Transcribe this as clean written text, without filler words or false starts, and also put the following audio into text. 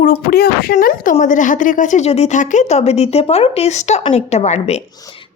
পুরোপুরি অপশনাল, তোমাদের হাতের কাছে যদি থাকে তবে দিতে পারো, টেস্টটা অনেকটা বাড়বে।